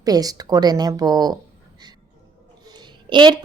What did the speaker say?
Paste করে নেব। এরপর।